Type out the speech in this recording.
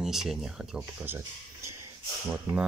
Нанесения хотел показать. Вот на